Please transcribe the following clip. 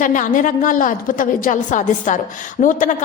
అన్ని రంగాల్లో అద్భుత విజయాలు సాధిస్తారు. నూతన